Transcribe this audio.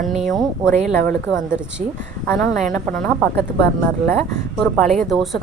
தண்ணியும் ஒரே லெவலுக்கு வந்துருச்சு. அதனால் நான் என்ன பண்ணேன்னா, பக்கத்து பர்னரில் ஒரு பழைய தோசை.